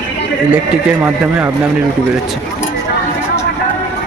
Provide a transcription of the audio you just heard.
ইলেকট্রিকের মাধ্যমে আপনা আপনি রুটি বেরোচ্ছে।